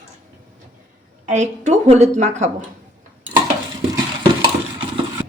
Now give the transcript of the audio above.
আর একটু হলুদ মাখাবো।